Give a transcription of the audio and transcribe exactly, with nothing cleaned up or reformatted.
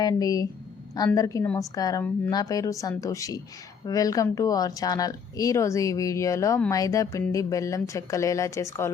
అండి, అందరికీ నమస్కారం. నా పేరు Santoshi. Welcome to our channel. ఈరోజు ఈ వీడియోలో మైదా పిండి బెల్లం చెక్కలు ఎలా చేసుకోవాలో.